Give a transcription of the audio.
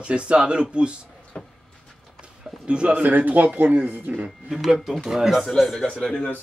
C'est ça, avec le pouce. Toujours avec le pouce. C'est les trois premiers si tu veux. Débloque ton Les gars, c'est live, les gars, c'est live.